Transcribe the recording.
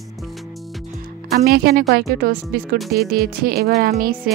আমি এখানে কয়েকটি টোস্ট বিস্কুট দিয়ে দিয়েছি। এবার আমি